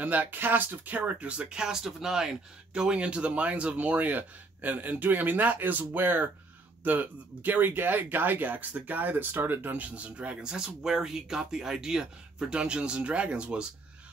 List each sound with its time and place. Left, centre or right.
0.0 s speech: right
1.5 s speech: centre